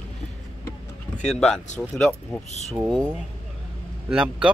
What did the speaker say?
Phiên bản số tự động, hộp số 5 cấp.